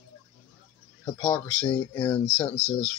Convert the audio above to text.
Hypocrisy in sentences.